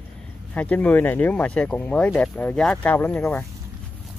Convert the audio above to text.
290 này nếu mà xe còn mới đẹp là giá cao lắm nha các bạn.